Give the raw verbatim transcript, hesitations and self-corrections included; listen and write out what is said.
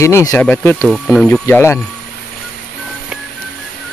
Ini sahabatku tuh penunjuk jalan.